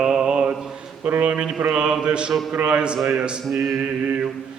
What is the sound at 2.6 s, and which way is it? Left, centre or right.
Music, right.